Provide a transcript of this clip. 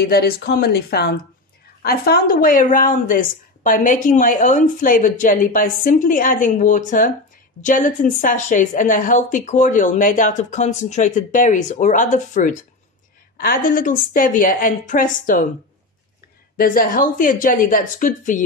That is commonly found. I found a way around this by making my own flavored jelly by simply adding water, gelatin sachets, and a healthy cordial made out of concentrated berries or other fruit. Add a little stevia and presto, there's a healthier jelly that's good for you.